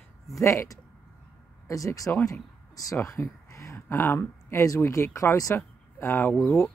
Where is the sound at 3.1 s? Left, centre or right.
Left.